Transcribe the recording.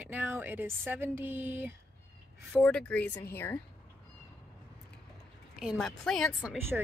Right now it is 74 degrees in here. And my plants, let me show